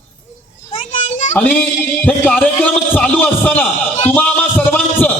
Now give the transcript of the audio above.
आणि हे कार्यक्रम चालू असताना तुम्हा आम्हा सर्वांचं.